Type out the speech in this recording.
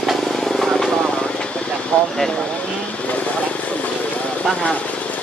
Ba.